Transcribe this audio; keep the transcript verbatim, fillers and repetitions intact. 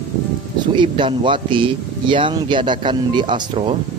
Suib dan Wati yang diadakan di Astro.